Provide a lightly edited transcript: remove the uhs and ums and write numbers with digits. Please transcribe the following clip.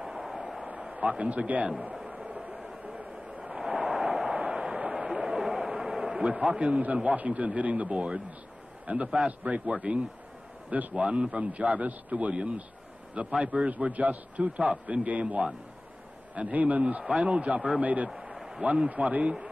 Hawkins again. With Hawkins and Washington hitting the boards and the fast break working, this one from Jarvis to Williams, the Pipers were just too tough in game one. And Heyman's final jumper made it 120.